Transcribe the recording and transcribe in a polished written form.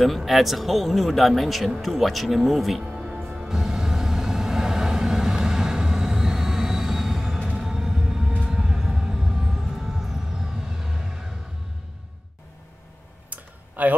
Adds a whole new dimension to watching a movie. I